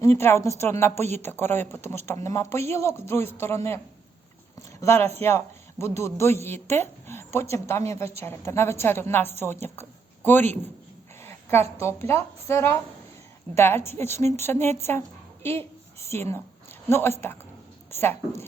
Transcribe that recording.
Мені треба одну сторону напоїти корови, тому що там нема поїлок. З другої сторони, зараз я буду доїти, потім дам їм вечеряти. На вечерю в нас сьогодні корів картопля сира, дерть, ячмінь, пшениця і сіно. Ну, ось так. Все.